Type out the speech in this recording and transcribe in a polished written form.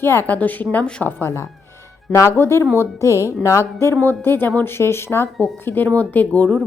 একাদশীর নাম সফলা। নাগদের মধ্যে যেমন শেষনাগ, পক্ষীদের মধ্যে গরুর।